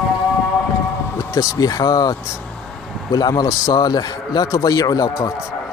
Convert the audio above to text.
والتسبيحات والعمل الصالح، لا تضيعوا الأوقات.